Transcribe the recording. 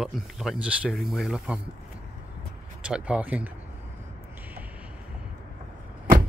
Button lightens the steering wheel up on tight parking.